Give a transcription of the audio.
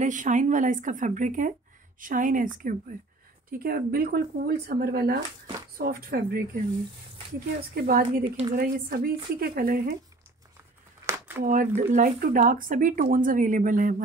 Shine वाला इसका fabric है, शाइन है इसके ऊपर, ठीक है। और बिल्कुल कूल समर वाला सॉफ्ट फैब्रिक है ये, ठीक है। उसके बाद ये देखें ज़रा, ये सभी इसी के कलर हैं और light to dark सभी टोन्स अवेलेबल हैं।